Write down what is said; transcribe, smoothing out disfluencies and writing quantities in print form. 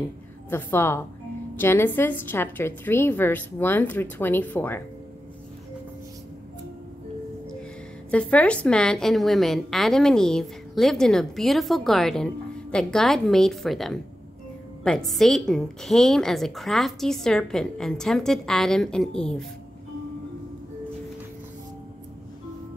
The Fall. Genesis chapter 3, verse 1 through 24. The first man and woman, Adam and Eve, lived in a beautiful garden that God made for them. But Satan came as a crafty serpent and tempted Adam and Eve.